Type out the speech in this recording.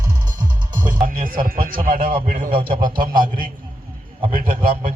माननीय सरपंच मॅडम, आंबेडकर गावच्या प्रथम नागरिक, आंबेडकर ग्रामपंचायत.